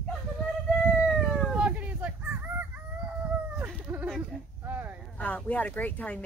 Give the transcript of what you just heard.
Got the little dude. I go to walk and he's like, Okay. All right. We had a great time.